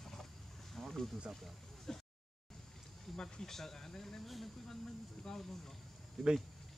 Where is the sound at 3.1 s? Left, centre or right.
Centre.